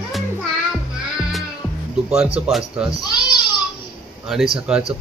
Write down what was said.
दुपारचं 5 तास आणि सकाळचं.